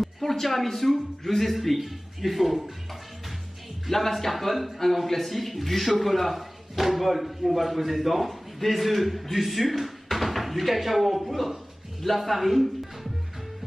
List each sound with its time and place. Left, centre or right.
0.2 s a man's voice: centre
3.9 s a man's voice: centre